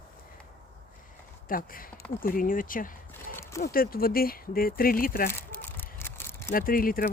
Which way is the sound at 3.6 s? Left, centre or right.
Left.